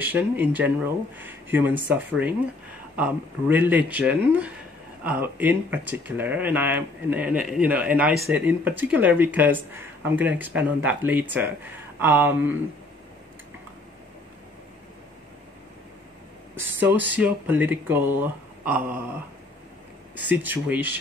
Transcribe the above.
In general, human suffering, religion in particular, and I said in particular because I'm going to expand on that later. Socio-political situation.